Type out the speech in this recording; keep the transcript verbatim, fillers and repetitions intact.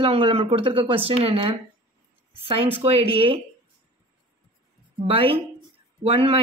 அவங்க நம்மளுக்கு கொடுத்துருக்க கொஸ்டின் என்ன? Sine squared A by one.